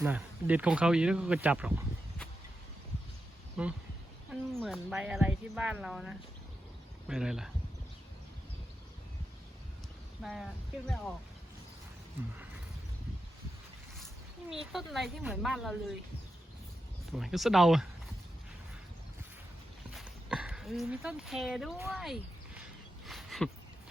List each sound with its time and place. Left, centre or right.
0.0 s a woman's voice: centre
3.6 s a woman's voice: centre
10.2 s a woman's voice: centre
14.5 s a woman's voice: centre
17.1 s a woman's voice: centre
19.9 s speech: centre
23.0 s a sound: centre